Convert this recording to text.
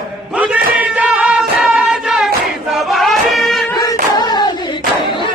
गुजरी जहां से की सवारी।